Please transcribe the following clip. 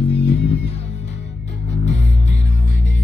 (no speech)